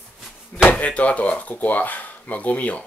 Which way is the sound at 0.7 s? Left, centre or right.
Left.